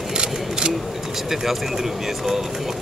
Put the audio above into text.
20대 대학생들을 위해서.